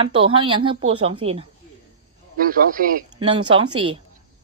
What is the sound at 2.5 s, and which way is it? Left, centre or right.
Speech, centre.